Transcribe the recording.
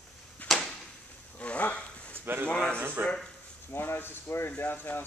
All right. It's better than I remember. Tomorrow night's the square in downtown.